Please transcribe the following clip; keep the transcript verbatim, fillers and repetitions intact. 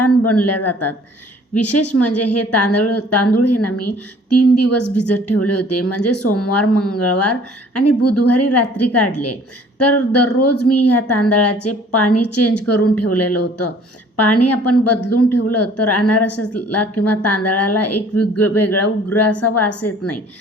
बनल्या जातात. विशेष म्हणजे हे तांदूळ तांदूळ हे ना मी तीन दिवस भिजत ठेवले होते, म्हणजे सोमवार, मंगळवार आणि बुधवारी रात्री काढले. तर दररोज मी ह्या तांदळाचे पाणी चेंज करून ठेवलेलं होतं. पाणी आपण बदलून ठेवलं तर अनारसाला किंवा तांदळाला एक वेग वेगळा उग्र असा वास येत नाही.